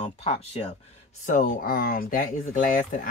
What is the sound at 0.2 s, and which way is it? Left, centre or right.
Speech, left.